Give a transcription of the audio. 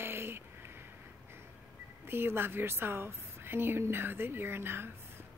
That you love yourself and you know that you're enough.